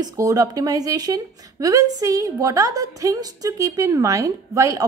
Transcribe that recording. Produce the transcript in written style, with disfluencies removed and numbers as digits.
Code optimization. We will see what are the things to keep in mind while